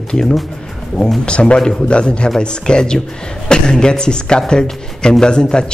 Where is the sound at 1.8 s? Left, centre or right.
Left.